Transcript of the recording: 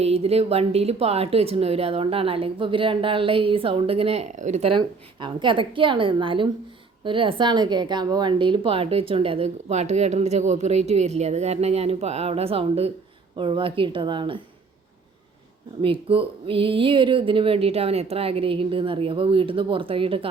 ഇതിൽ വണ്ടിയിൽ പാട്ട് വെച്ചിട്ടുണ്ട് അവർ, അതുകൊണ്ടാണ്. അല്ലെങ്കിൽ ഇപ്പോൾ ഇവർ രണ്ടാളുടെ ഈ സൗണ്ട് ഇങ്ങനെ ഒരു തരം അവൻ കിതയ്ക്കുകയാണ്, എന്നാലും ഒരു രസമാണ് കേൾക്കാൻ. അപ്പോൾ വണ്ടിയിൽ പാട്ട് വെച്ചോണ്ട് അത് പാട്ട് കേട്ടിട്ടുണ്ടെന്ന് വെച്ചാൽ കോപ്പിറൈറ്റ് വരില്ല. അത് കാരണം ഞാൻ അവിടെ സൗണ്ട് ഒഴിവാക്കിയിട്ടതാണ്. മിക്കു ഈ ഒരു ഇതിന് വേണ്ടിയിട്ട് അവൻ എത്ര ആഗ്രഹിക്കുന്നുണ്ടെന്ന് അറിയാം. അപ്പോൾ വീട്ടിൽ നിന്ന് പുറത്തിറങ്ങിയിട്ട്.